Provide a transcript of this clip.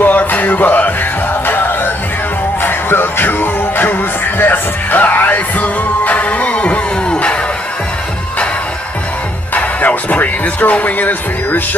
Are few, but I've got a new view. The cuckoo's nest I flew. Now his brain is growing and his fear is